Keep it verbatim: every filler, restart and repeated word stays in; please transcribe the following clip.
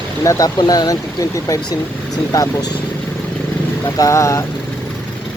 Tinatapon na ng twenty-five centavos. Naka.